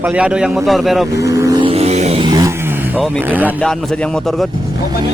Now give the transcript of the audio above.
Palyado yung motor pero oh, medyo dandaan mo sa diyang motor god.